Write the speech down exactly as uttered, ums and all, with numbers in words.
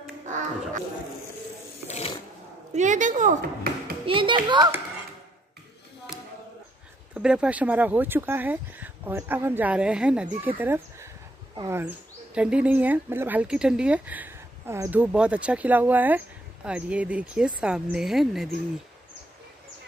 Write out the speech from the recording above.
ये देखो, ये देखो। तो ब्रेकफास्ट हमारा हो चुका है और अब हम जा रहे हैं नदी की तरफ। और ठंडी नहीं है, मतलब हल्की ठंडी है, धूप बहुत अच्छा खिला हुआ है। और ये देखिए सामने है नदी।